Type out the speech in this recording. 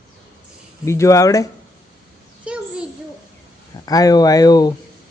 બીજો આવડે? શું બીજું? આયો આયો.